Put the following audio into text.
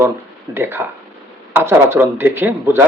দেখা, আচার আচরণ দেখে বোঝার।